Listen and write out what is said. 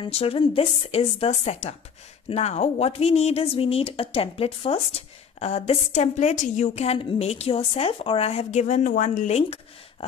And children, this is the setup. Now what we need is we need a template first. This template you can make yourself, or I have given one link.